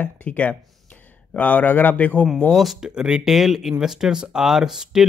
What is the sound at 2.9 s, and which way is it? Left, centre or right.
Speech, centre.